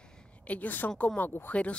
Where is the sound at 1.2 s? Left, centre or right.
Left.